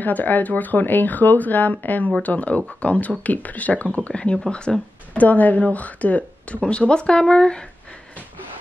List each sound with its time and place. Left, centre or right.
0.0 s speech: left; by 7.6 s centre